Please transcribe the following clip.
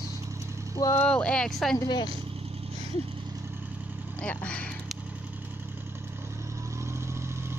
Wow, ik sta in de weg. Ja.